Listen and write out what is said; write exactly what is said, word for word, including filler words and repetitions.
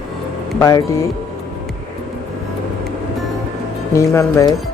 বাড়িটি নির্মাণ ব্যয়।